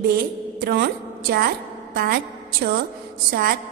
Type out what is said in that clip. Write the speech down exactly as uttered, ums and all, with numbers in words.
બે, ત્રણ, ચાર, પાંચ, છ, સાત.